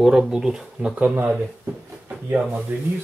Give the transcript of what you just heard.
Скоро будут на канале Я моделист.